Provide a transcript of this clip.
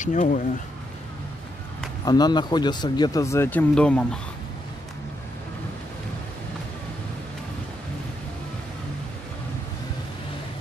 Вишневая. Она находится где-то за этим домом.